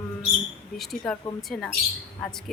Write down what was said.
বৃষ্টি তো আর কমছে না আজকে।